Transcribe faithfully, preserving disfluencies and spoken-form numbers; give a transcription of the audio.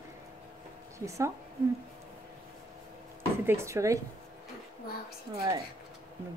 Tu sens? C'est texturé. Waouh, c'est Ouais. Donc